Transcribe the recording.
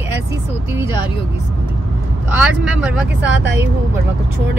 ऐसी सोती हुई जा रही होगी स्कूल। तो आज मैं मरवा के साथ आई हूँ, मरवा को छोड़ने।